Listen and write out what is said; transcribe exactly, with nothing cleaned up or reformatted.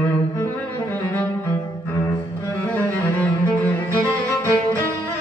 (no speech)